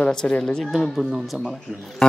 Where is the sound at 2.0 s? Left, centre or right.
Centre.